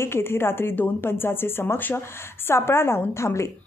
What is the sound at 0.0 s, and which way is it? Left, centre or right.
A woman's voice, left.